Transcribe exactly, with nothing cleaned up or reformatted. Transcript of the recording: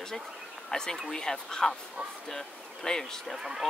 Music. I think we have half of the players, they're from all.